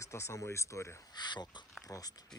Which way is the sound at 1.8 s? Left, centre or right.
Left.